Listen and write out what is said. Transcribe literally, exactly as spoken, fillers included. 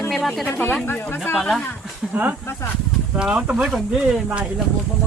May battery pa ba? Na pala. Ha? Basa. Sa ako tumoy, kundi mahilamutan.